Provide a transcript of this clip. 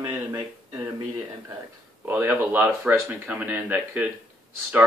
In and make an immediate impact? Well, they have a lot of freshmen coming in that could start.